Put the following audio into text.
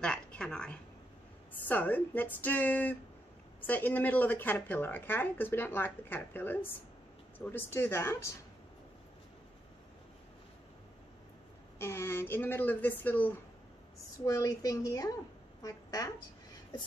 That, can I? So let's do, so in the middle of a caterpillar, okay? Because we don't like the caterpillars. So we'll just do that. And in the middle of this little swirly thing here, like that. It's